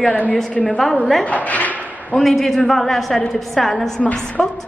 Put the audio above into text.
Göra musical med Valle. Om ni inte vet vem Valle är så är det typ Sälens maskot.